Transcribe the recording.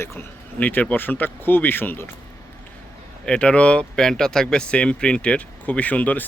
দেখুন নিচের পোর্শনটা খুবই সুন্দর। এটারও প্যান্টটা থাকবে সেম প্রিন্টের, খুবই সুন্দর।